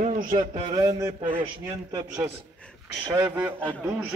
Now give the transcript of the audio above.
Duże tereny porośnięte przez krzewy o dużym.